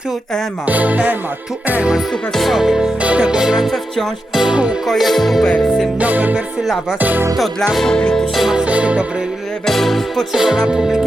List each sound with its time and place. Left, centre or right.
0.7 s music: right
2.3 s music: centre
3.0 s music: right
3.7 s music: centre
4.4 s music: centre
4.9 s music: centre
6.0 s music: right
7.3 s music: centre
7.9 s music: centre
8.4 s music: centre
8.6 s music: right
9.6 s music: centre